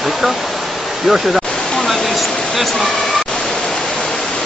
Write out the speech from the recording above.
Slika. Još jedan. Onda ideš desno.